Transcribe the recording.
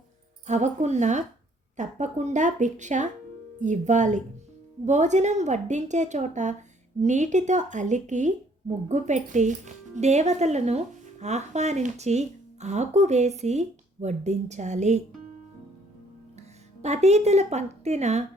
అవకున్నా తప్పకుండా భిక్ష ఇవ్వాలి. భోజనం వడ్డించే చోట నీటితో అలికి ముగ్గు పెట్టి దేవతలను ఆహ్వానించి ఆకు వేసి వడ్డించాలి. పతీతుల పంక్తిన.